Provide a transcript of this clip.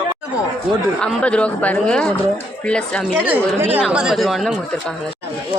50 ரூபாய்க்கு பாருங்க. பிள்ளை மீன் ஒரு மீன் 50 ரூபான்னு தான் கொடுத்துருக்காங்க.